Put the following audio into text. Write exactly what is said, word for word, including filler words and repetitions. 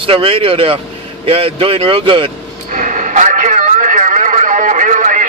The radio there. Yeah, doing real good. I can, Roger. Remember the mobile I used